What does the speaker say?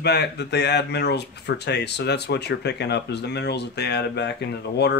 Back that they add minerals for taste, so that's what you're picking up, is the minerals that they added back into the water.